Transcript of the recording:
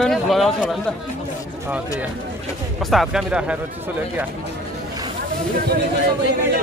Vlog आउँछ होला नि त। त्यही हो। कस्तो हात कामिरहेको चिसोले क्या।